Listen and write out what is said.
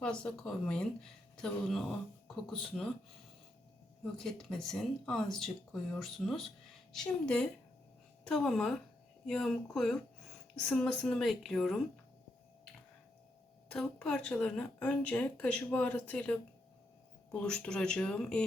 Fazla koymayın. Tavuğun o kokusunu yok etmesin. Azıcık koyuyorsunuz. Şimdi tavama yağımı koyup ısınmasını bekliyorum. Tavuk parçalarını önce kaju baharatıyla buluşturacağım.